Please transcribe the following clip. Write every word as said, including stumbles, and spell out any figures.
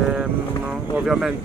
Ovvjament.